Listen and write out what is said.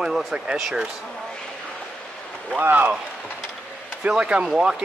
It looks like Escher's. Wow. I feel like I'm walking.